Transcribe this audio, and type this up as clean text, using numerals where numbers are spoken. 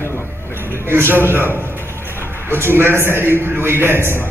يجرجر وتمارس عليه كل الويلات.